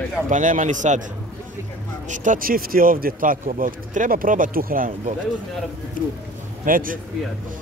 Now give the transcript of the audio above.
Pa nema ni sad. Šta čifti ovdje tako, bog te? Treba probat tu hranu, bog te. Daj uzmi arapsku kruh. Neću.